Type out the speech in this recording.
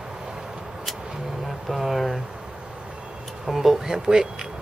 Bar Humboldt Hempwick.